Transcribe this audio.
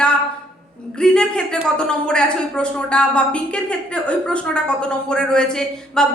গ্রিনের ক্ষেত্রে কত নম্বরে আছে ওই প্রশ্নটা, বা পিঙ্কের ক্ষেত্রে ওই প্রশ্নটা কত নম্বরে রয়েছে, বা